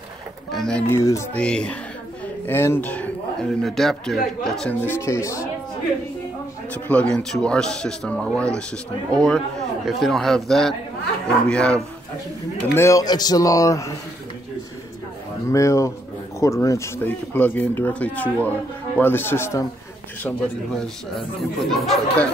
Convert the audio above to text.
And then use the end and an adapter that's in this case to plug into our system, our wireless system. Or if they don't have that, then we have the male XLR, male quarter inch that you can plug in directly to our wireless system to somebody who has an input that looks like that.